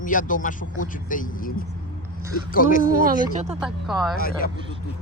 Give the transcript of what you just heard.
Я дома що хочу, те й їм. І коли хочу. Ну, ну чого ти так кажеш? А я буду тут.